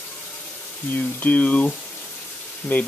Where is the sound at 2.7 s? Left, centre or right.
Left.